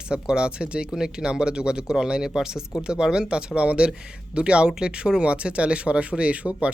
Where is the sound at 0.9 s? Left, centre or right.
Centre.